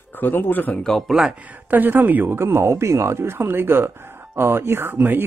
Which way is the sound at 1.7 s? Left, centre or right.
Right.